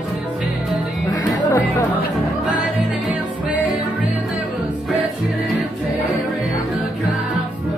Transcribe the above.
Fighting and swearing, there was scratching and tearing. The cops.